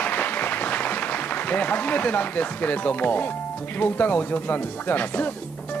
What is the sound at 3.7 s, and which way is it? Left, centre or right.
Speech, left.